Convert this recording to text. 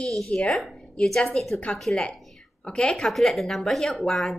Here, you just need to calculate. Okay, calculate the number here. 1,